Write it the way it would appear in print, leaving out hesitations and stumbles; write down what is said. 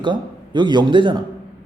여기 0 되잖아.